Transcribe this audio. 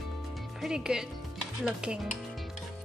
Pretty good looking.